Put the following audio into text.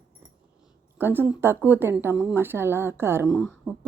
కొంచెం తక్కువ తింటాము మసాలా, కారము, ఉప్పు.